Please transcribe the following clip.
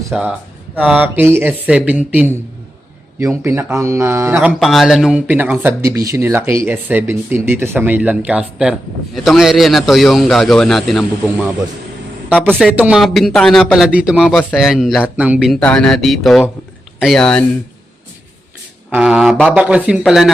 Sa KS17, yung pinakang pangalan nung pinakang subdivision nila, KS17, dito sa may Lancaster. Itong area na to yung gagawa natin ng bubong, mga boss. Tapos sa itong mga bintana pala dito, mga boss, ayan, lahat ng bintana dito, ayan. Babaklasin pala.